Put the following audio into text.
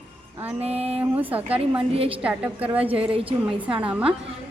અને હું સહકારી મંડળી એક સ્ટાર્ટઅપ કરવા જઈ રહી છું મહેસાણામાં.